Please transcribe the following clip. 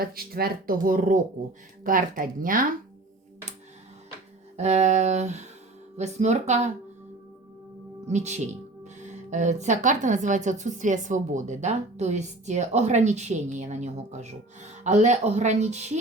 24 року. Карта дня. Восьмерка мечей. Ця карта називається "Отсутствие свободы", да? То есть ограничення, я на нього кажу. Але ограничення.